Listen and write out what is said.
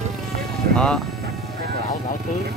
Đó. Lão tướng.